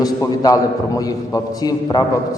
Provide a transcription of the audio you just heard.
Розповідали про моїх бабців, прабабців.